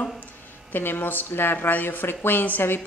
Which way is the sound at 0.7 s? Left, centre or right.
Left.